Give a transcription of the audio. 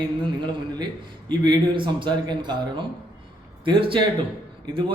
ഇന്ന് നിങ്ങളുടെ മുന്നിൽ ഈ വീഡിയോയിൽ സംസാരിക്കാൻ കാരണം, തീർച്ചയായിട്ടും ഇതുപോലെ.